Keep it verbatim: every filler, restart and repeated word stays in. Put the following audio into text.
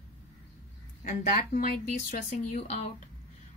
And that might be stressing you out.